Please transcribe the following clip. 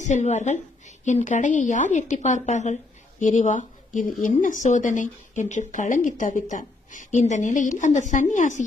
செல்வார்கள்? என் கடையை யார் எட்டி பார்ப்பார்கள்? இறைவா, இது என்ன சோதனை என்று கலங்கி தவித்தான். இந்த நிலையில் அந்த சன்னியாசி